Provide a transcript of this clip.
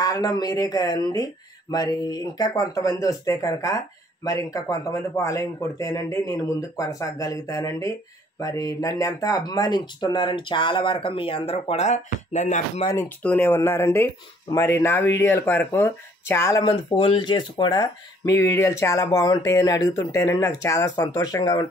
కారణం మీరే కదండి. మరి ఇంకా కొంతమంది వస్తే కనుక, మరి ఇంకా కొంతమంది ఫాలోయింగ్ కొడితేనండి నేను ముందుకు కొనసాగలుగుతానండి. మరి నన్ను ఎంతో అభిమానించుతున్నారండి. చాలా వరకు మీ అందరూ కూడా నన్ను అభిమానించుతూనే ఉన్నారండి. మరి నా వీడియోల కొరకు చాలామంది ఫోన్లు చేసి కూడా మీ వీడియోలు చాలా బాగుంటాయని అడుగుతుంటేనండి నాకు చాలా సంతోషంగా ఉంటుంది.